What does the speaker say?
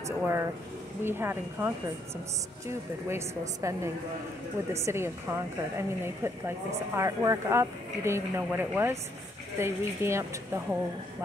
Or we had in Concord some stupid wasteful spending with the city of Concord. I mean, they put like this artwork up. You didn't even know what it was. They revamped the whole.